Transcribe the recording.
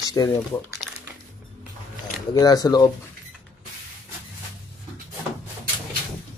Yan po. Lagay natin sa loob.